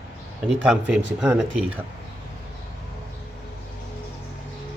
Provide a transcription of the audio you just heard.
อันนี้ time frame 15 นาทีครับ